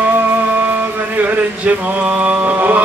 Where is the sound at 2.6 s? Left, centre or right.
Right.